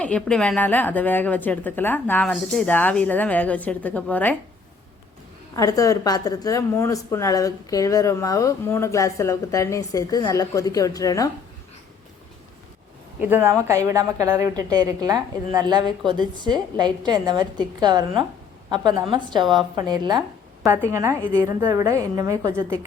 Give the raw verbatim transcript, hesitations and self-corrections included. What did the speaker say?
எப்படி வேணாலும் அதை வேக வச்சு எடுத்துக்கலாம். நான் வந்துட்டு இதை ஆவியில் தான் வேக வச்சு எடுத்துக்க போகிறேன். அடுத்த ஒரு பாத்திரத்தில் மூணு ஸ்பூன் அளவுக்கு கேழ்வரகு மாவு, மூணு கிளாஸ் அளவுக்கு தண்ணி சேர்த்து நல்லா கொதிக்க விட்டுறணும். இதை நாம் கைவிடாமல் கிளறி விட்டுட்டே இருக்கலாம். இது நல்லாவே கொதித்து லைட்டாக இந்த மாதிரி திக்காக வரணும். அப்போ நம்ம ஸ்டவ் ஆஃப் பண்ணிடலாம். பார்த்திங்கன்னா இது இருந்ததை விட இன்னுமே கொஞ்சம் திக்.